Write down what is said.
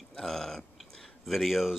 videos.